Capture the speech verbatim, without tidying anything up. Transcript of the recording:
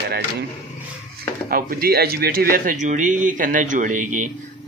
راځي او په دې I G B T بیرته جوړیږي که نه جوړیږي.